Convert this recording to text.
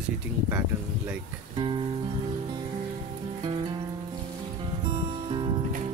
Sitting pattern like.